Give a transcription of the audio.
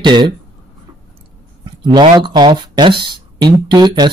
Log of s into s.